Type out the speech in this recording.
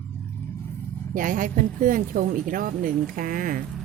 ยายให้เพื่อนๆชมอีกรอบหนึ่งค่ะ